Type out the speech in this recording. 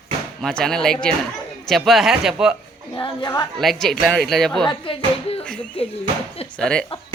మా channel like చేయండి. చెప్ప, హే చెప్పు. లైక్ చేయి, ఇట్లా ఇట్లా చెప్పు. సరే.